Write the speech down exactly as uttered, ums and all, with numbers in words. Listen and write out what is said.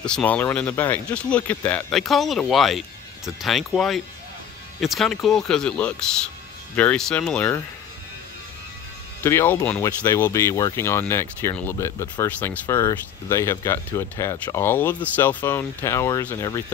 The smaller one in the back. Just look at that. They call it a white. It's a tank white. It's kind of cool because it looks very similar to the old one, which they will be working on next here in a little bit. But first things first, they have got to attach all of the cell phone towers and everything.